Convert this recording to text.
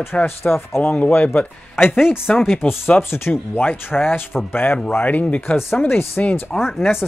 Trash stuff along the way, but I think some people substitute white trash for bad writing because some of these scenes aren't necessarily